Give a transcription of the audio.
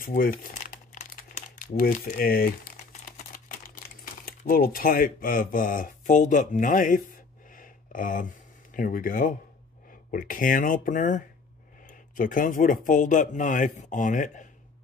With a little type of fold-up knife. Here we go. With a can opener. So it comes with a fold-up knife on it.